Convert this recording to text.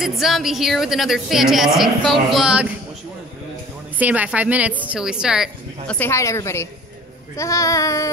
It's Zombie here with another fantastic phone vlog. Stand by 5 minutes till we start. Let's say hi to everybody. Say hi.